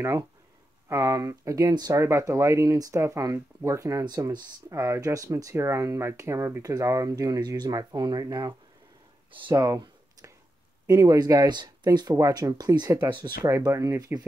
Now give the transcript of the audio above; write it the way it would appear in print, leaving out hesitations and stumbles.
Again, sorry about the lighting and stuff. I'm working on some adjustments here on my camera because all I'm doing is using my phone right now. So, anyways, guys, thanks for watching. Please hit that subscribe button if you feel.